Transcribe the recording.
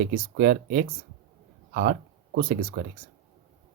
Square x R cosec square x.